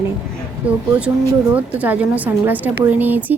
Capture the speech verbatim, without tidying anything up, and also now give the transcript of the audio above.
তো প্রচণ্ড রোদ, তো তার জন্য সানগ্লাসটা পরে নিয়েছি।